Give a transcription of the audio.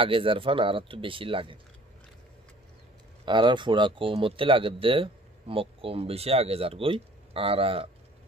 Age zar fán añáráttu bicí lager. Añárar fura koumottú lagedde Mog koum bicí age zargói, añára